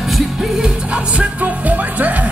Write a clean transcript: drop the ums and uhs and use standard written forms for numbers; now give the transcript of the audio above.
Připít, ať se to povede.